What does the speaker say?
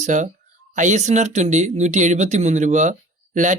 ISNR 20 173 രൂപ.